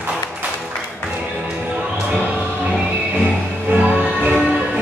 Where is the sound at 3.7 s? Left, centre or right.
Right.